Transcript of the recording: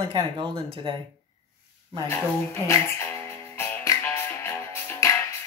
Kind of golden today. My gold pants.